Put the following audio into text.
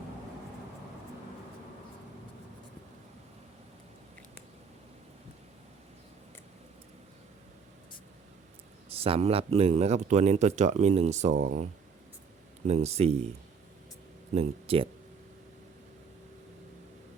สำหรับ1นะครับตัวเน้นตัวเจาะมี 1 2 1 4 1 7